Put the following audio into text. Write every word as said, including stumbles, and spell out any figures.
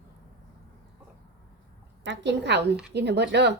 ตักกินข้าวนี่กินให้เบิดเด้อ